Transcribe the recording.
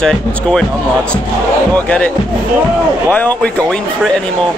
What's going on, lads? I don't get it. Why aren't we going for it anymore?